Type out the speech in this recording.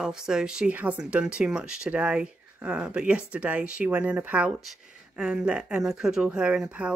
So she hasn't done too much today, but yesterday she went in a pouch and let Emma cuddle her in a pouch.